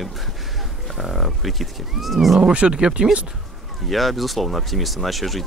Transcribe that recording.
Прикидки. Но вы все-таки оптимист? Я, безусловно, оптимист, иначе жить